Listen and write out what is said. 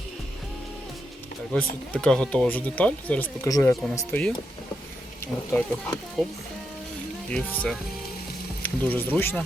Так, ось така готова вже деталь. Зараз покажу, як вона стає. Ось так от. Хоп. І все. Дуже зручно.